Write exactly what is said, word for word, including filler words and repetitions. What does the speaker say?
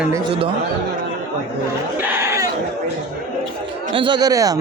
అండి, చూద్దాం. ఏం సౌకర్యం?